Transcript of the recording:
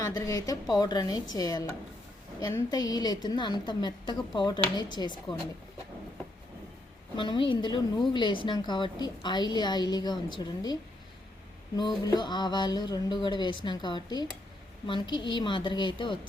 మాదిరిగా అయితే పౌడర్ అనేది చేయాలి. ఎంత వీలవుతుందో అంత మెత్తగా పౌడర్ అనేది చేసుకోండి. మనము ఇందులో నూగులు వేసినాం కాబట్టి ఆయిలీగా ఉంది చూడండి. నూగులు ఆవాలు రెండు కూడా వేసినాం కాబట్టి మనకి ఈ మాదిరిగా అయితే వచ్చింది.